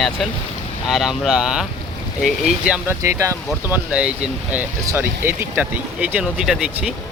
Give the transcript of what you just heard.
আছেন। আর আমরা এই যে আমরা যেটা বর্তমান এই যে সরি এই দিকটাতেই এই যে নদীটা দেখছি,